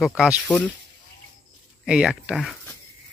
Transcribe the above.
তো কাশফুল এই একটা।